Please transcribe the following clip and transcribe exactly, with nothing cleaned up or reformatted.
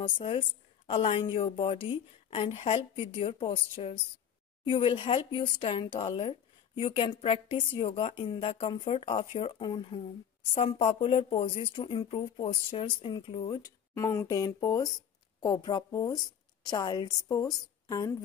Muscles, align your body and help with your postures. You will help you stand taller. You can practice yoga in the comfort of your own home. Some popular poses to improve postures include mountain pose, cobra pose, child's pose, and